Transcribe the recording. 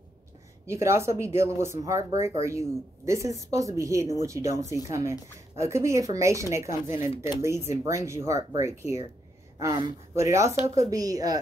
You could also be dealing with some heartbreak, or this is supposed to be hidden what you don't see coming. It could be information that comes in and that leads and brings you heartbreak here. But it also could be